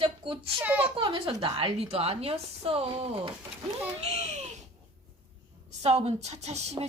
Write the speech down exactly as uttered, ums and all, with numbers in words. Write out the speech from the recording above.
잡고 치고받고 하면서 난리도 아니었어. 싸움은 차차 심해.